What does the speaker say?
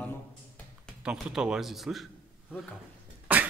Там кто-то лазит, слышь? Рука.